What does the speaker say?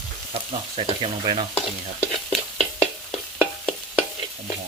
ครับเนาะ ใส่กระเทียมลงไปเนาะ นี่ครับ หอ